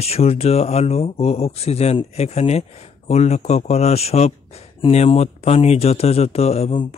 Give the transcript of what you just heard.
সূর্য আলো ও অক্সিজেন। এখানে উল্লেখ করা সব নেয়ামত পানি যথাযথ এবং।